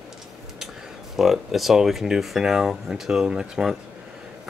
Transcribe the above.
But that's all we can do for now until next month.